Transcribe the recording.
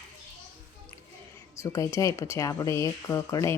સુકાઈ જાય પછી આપણે એક કડાઈ.